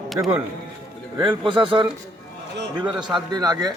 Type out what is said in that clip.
দেখুন, রেল প্রশাসন বিগত 7 দিন আগে।